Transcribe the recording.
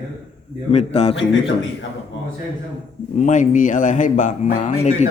เมตตา ไม่เคย สูงส่ง ตำหนิครับหลวงพ่อ ไม่มีอะไรให้บากหมางในจิต